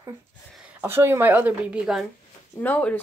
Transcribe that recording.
I'll show you my other BB gun. No, it is.